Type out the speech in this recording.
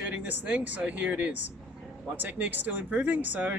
Shooting this thing, so here it is. My technique's still improving, so